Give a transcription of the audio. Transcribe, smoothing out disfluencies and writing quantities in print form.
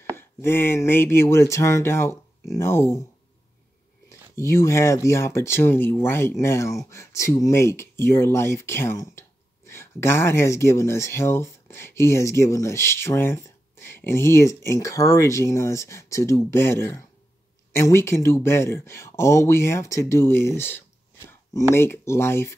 then maybe it would have turned out. No. You have the opportunity right now to make your life count. God has given us health. He has given us strength. And he is encouraging us to do better. And we can do better. All we have to do is make life